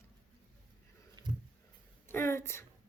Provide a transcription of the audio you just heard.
Evet.